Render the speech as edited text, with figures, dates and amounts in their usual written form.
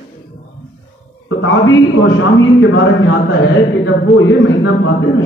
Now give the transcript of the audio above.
तो ताबी और शामीन के बारे में आता है कि जब वो ये महीना पाते ना।